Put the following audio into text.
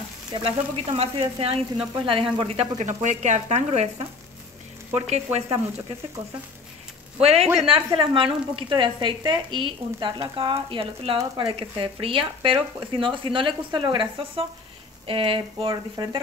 Se aplasta un poquito más si desean y si no, pues la dejan gordita porque no puede quedar tan gruesa, porque cuesta mucho que se cosa. Pueden llenarse las manos un poquito de aceite y untarla acá y al otro lado para que se fría, pero pues, si no les gusta lo grasoso, por diferentes